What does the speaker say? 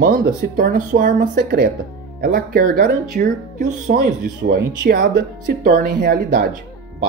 Amanda se torna sua arma secreta. Ela quer garantir que os sonhos de sua enteada se tornem realidade.